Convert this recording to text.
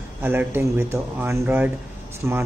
Alerting with Android smart.